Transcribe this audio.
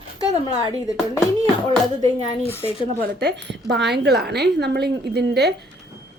ഒക്കെ നമ്മൾ ആഡ് ചെയ്തിട്ടുണ്ട്. ഇനി ഉള്ളത് ദേ ഞാൻ ഈ ഇട്ടേക്കുന്ന പോലത്തെ ബാങ്കിളാണ്. നമ്മൾ ഇതിന്റെ